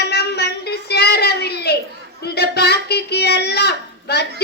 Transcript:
வந்து சேரவில்லை. இந்த பாக்கிக்கு எல்லாம்.